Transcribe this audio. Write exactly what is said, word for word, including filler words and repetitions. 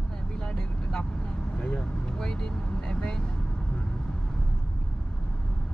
Này Villa đều đọc này. Dạ dạ. Wedding event. Ừ.